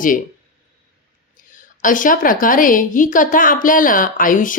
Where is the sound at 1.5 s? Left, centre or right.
Left.